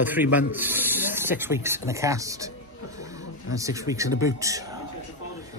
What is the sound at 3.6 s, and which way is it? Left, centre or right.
Speech, centre.